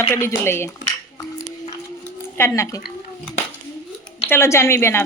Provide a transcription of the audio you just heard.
આપણે બીજું લઈએ. કાઢ નાખીએ. ચલો જાનવી બેન.